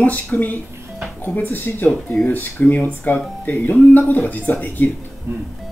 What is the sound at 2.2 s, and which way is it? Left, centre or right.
Speech, left.